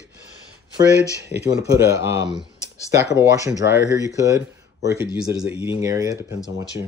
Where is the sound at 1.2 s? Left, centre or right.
Centre.